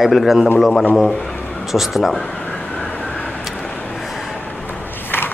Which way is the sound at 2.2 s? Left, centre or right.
Left.